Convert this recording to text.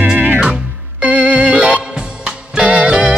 (no speech)